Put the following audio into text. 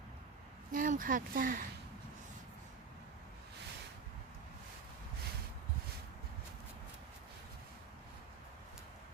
งามคักจ้า